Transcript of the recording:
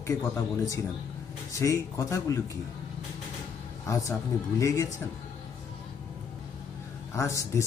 কথা বলেছিলেন, সেই কথাগুলো কি আজ আপনি ভুলে গেছেন? আজ দেশ।